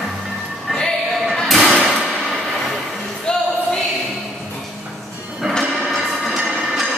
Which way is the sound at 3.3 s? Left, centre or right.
Centre.